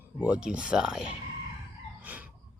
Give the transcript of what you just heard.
บัวกินทราย